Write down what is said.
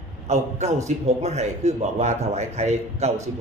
เอา 96 มาให้ คือบอกว่าถวายไข่